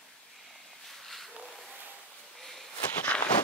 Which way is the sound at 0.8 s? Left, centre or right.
Centre.